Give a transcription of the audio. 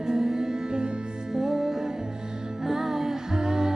Beats for my heart.